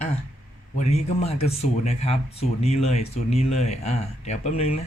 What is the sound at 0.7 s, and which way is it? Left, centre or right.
Speech, left.